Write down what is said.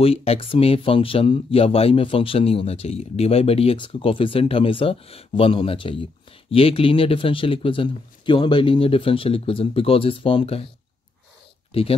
कोई x में function या y में फंक्शन नहीं होना चाहिए। Dy by dx का कोफिशिएंट हमेशा 1 होना चाहिए। ये एक linear differential equation है। क्यों है भाई linear differential equation? Because इस फॉर्म का है, ठीक है।